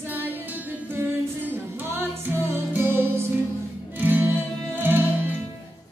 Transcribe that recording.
Desire that burns in the hearts of those who never.